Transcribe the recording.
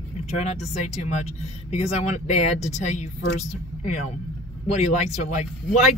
I try not to say too much because I want Dad to tell you first, you know, what he likes or like.